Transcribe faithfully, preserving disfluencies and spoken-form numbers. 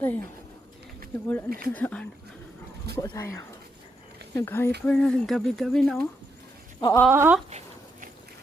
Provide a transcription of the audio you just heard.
Tayo. Wala na siya sa ano. Upo tayo. Nag-hyper na. Gabi-gabi na oh. Oo. Oo.